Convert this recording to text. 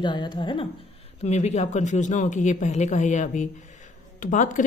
आया था, है ना। तो मे बी कि आप कंफ्यूज ना हो कि ये पहले का है या अभी। तो बात करें।